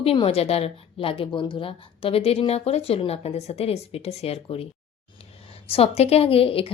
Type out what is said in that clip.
খুবই মজাদার লাগে বন্ধুরা। তবে দেরি না করে চলুন আপনাদের সাথে রেসিপিটা শেয়ার করি। সব থেকে আগে এখানে।